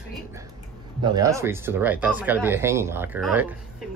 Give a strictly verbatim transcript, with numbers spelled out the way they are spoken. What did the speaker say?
No, the ensuite's to the right. That's oh got to be a hanging locker, right?